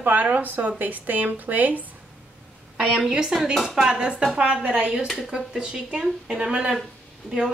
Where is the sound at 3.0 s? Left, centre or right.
Centre.